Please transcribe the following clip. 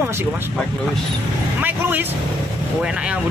Mas iku, Mas? Mike Lewis. Mike Lewis. Oh, enak yang.